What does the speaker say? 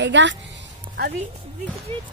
अभी।